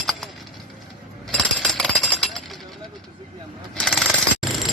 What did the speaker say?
চিন্তা ভাবনা করতেছি কি আমরা।